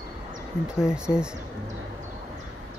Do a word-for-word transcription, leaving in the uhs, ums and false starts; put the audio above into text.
in places.